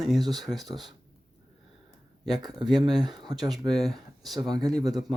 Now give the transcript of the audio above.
Jezus Chrystus. Jak wiemy chociażby z Ewangelii według